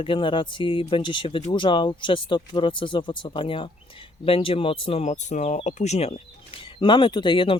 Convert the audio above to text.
Regeneracji będzie się wydłużał, przez to proces owocowania będzie mocno, mocno opóźniony. Mamy tutaj jedną